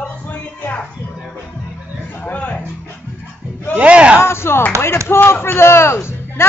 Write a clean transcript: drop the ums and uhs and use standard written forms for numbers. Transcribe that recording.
Yeah! Awesome. Way to pull for those.